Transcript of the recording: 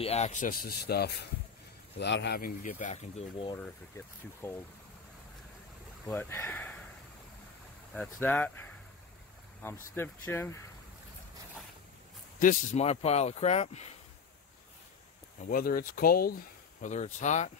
Access this stuff without having to get back into the water if it gets too cold. But that's that. I'm Stiffchin. This is my pile of crap. And whether it's cold, whether it's hot,